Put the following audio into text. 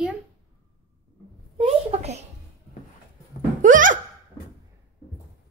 Nee? Oké. Ah!